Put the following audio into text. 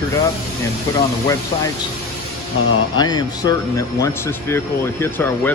Up and put on the websites. I am certain that once this vehicle hits our